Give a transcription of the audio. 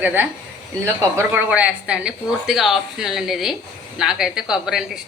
కదా, ఇందులో కొబ్బరి పొడి కూడా వేస్తానండి. పూర్తిగా ఆప్షనల్ అండి ఇది. నాకైతే కొబ్బరి అంటే ఇష్టం.